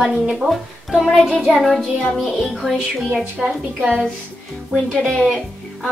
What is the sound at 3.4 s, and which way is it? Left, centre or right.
Speech, centre.